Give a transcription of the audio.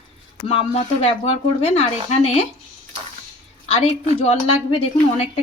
মাপ মতো ব্যবহার করবেন। আর এখানে আর একটু জল লাগবে, দেখুন অনেকটা।